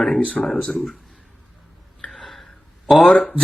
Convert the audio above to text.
وی سنائیو ضرور۔ اور۔